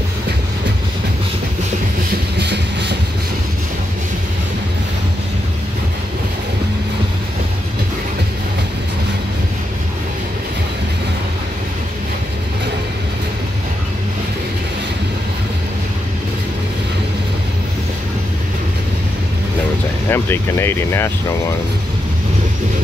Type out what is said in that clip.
And there was an empty Canadian National one.